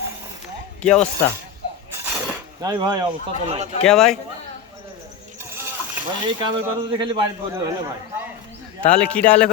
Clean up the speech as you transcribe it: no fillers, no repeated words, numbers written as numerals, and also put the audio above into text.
কি অবস্থা? নাই ভাই, অবস্থা তো নাই। কে ভাই? ভাই, এই কামের কথা যদি খালি বাড়িতে বললে হয় না ভাই। তাহলে কি ডায়লগ?